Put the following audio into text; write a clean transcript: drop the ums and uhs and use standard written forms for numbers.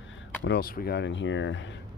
What else we got in here?